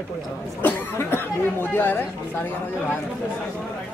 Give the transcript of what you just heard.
ये मोदी आ रहा है 11:30 बजे बाहर।